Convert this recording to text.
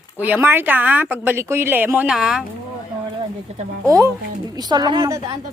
Kuya Mark, ah, pagbalik ko yung lemon, ah. Oo, wala, hindi kita Oh, isa lang na.